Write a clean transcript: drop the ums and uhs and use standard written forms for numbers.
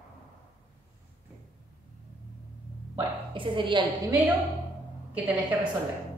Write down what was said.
Bueno, ese sería el primero que tenés que resolver.